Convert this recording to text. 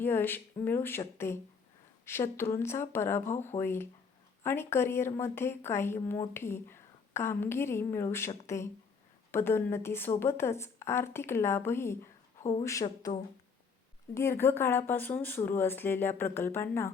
यश मिळू शकते. शत्रूंचा पराभव होईल आणि करिअरमध्ये काही मोठी कामगिरी मिळू शकते. पदोन्नतीसोबतच आर्थिक लाभही होऊ शकतो. दीर्घकाळापासून सुरू असलेल्या प्रकल्पांना.